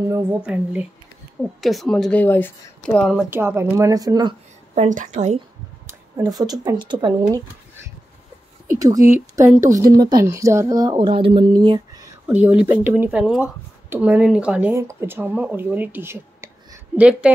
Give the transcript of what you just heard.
में वो पहन ले। ओके समझ गए गाइस। तो यार मैं क्या पहनूँ, मैंने फिर ना पैंट हटाई, मैंने सोचा पैंट तो पहनूंगी नहीं क्योंकि पैंट उस दिन मैं पहन के जा रहा था और आज मन नहीं है, और ये वाली पैंट भी नहीं पहनूंगा। तो मैंने निकाले हैं एक पजामा और ये वाली टी शर्ट। देखते हैं।